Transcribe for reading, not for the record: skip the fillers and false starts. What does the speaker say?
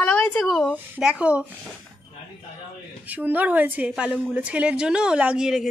ভালো হয়েছে গো, দেখো সুন্দর হয়েছে পালংগুলো, ছেলের জন্য লাগিয়ে রেখেছে।